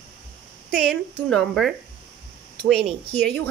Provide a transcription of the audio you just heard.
10 to number 20. Here you